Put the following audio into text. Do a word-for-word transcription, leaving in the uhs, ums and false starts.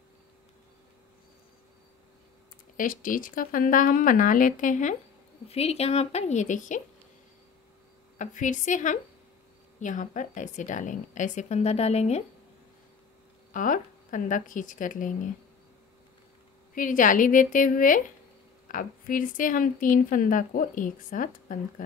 Stitch का फंदा हम बना लेते हैं। फिर यहाँ पर ये देखिए, अब फिर से हम यहाँ पर ऐसे डालेंगे, ऐसे फंदा डालेंगे और फंदा खींच कर लेंगे। फिर जाली देते हुए अब फिर से हम तीन फंदा को एक साथ बंद कर।